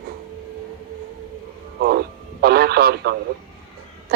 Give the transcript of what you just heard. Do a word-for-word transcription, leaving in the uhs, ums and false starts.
ಓ, ತಲೆ ಸಾವಿರ.